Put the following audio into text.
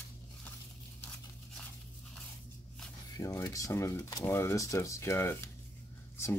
I feel like a lot of this stuff's got some